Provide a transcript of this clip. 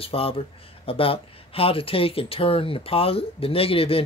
Fauber about how to take and turn the negative